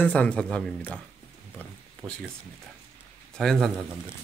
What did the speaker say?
자연산 산삼입니다. 한번 보시겠습니다. 자연산 산삼들입니다.